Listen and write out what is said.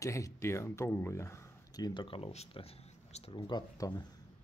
Keittiö on tullut ja kiintokalusteet. Tästä kun katsoo, niin.